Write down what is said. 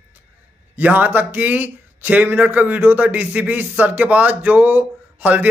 यहाँ तक कि 6 मिनट का वीडियो था डीसीपी सर के पास, जो हल्दी।